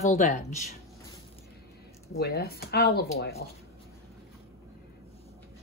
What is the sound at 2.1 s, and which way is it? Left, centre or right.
A woman's voice, left.